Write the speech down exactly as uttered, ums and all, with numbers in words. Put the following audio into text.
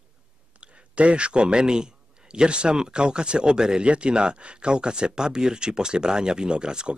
Teško meni, jer sam kao kad se obere ljetina, kao kad se pabirči poslije branja vinogradskoga.